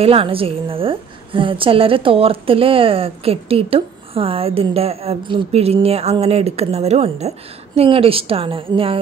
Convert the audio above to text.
ാണ് ചെയ്യുന്നത്. ചിലർ തോർത്തിൽ കെട്ടിയിട്ടും ഇതിന്റെ പിഴിഞ്ഞ് അങ്ങനെ എടുക്കുന്നവരും ഉണ്ട്. നിങ്ങളുടെ ഇഷ്ടമാണ്. ഞാൻ.